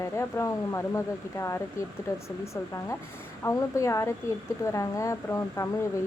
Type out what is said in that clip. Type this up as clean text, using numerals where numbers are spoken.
அப்புறம் அவங்க மருமக கிட்ட ஆரத்தி எடுத்துகிட்டு வர சொல்லி சொல்கிறாங்க. அவங்களும் போய் ஆரத்தி எடுத்துகிட்டு வராங்க. அப்புறம் தமிழ்.